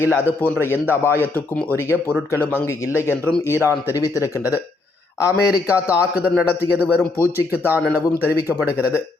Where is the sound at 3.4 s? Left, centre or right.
Left.